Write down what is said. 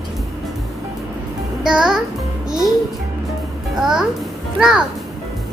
The is a frog.